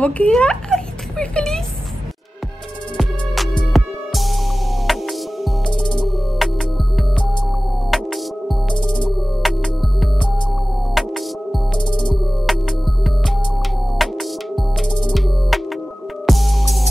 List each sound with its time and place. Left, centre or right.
0.0 s speech: centre
3.7 s music: centre
7.9 s music: centre
8.8 s music: centre
9.4 s music: centre
12.4 s music: centre